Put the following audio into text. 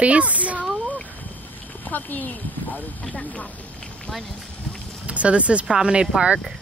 These? No. Puppy. Mine is. So this is Promenade Park.